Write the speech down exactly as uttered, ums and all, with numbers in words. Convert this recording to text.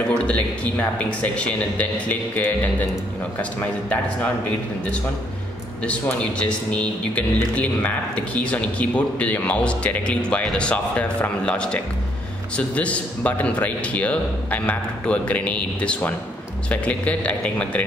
Go to the like key mapping section and then click it and then you know customize it. That is not integrated in this one. This one you just need, you can literally map the keys on your keyboard to your mouse directly via the software from Logitech. So this button right here, I mapped to a grenade, this one. So if I click it, I take my grenade.